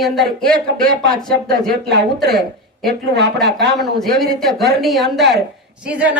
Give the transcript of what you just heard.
અંદર 1, 2, 5 શબ્દ જેટલા ઉતરે એટલું આપણા કામનું. જેવી રીતે ઘરની અંદર સીઝન.